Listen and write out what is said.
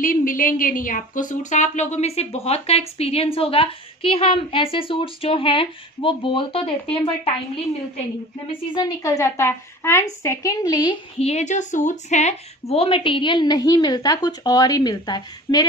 मिलेंगे नहीं आपको सूट्स। आप लोगों में से बहुत का एक्सपीरियंस होगा कि हम ऐसे सूट्स जो हैं वो बोल तो देते हैं पर टाइमली मिलते नहीं, इतने में सीजन निकल जाता है। एंड सेकेंडली ये जो सूट्स हैं वो मटेरियल नहीं मिलता, कुछ और ही मिलता है। मेरे।